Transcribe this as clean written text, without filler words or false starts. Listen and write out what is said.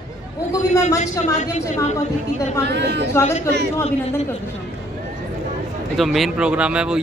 उनको भी मैं मंच का माध्यम से महाकौथिग की तरफा स्वागत करती हूँ, अभिनंदन करती हूँ। जो मेन प्रोग्राम है वो।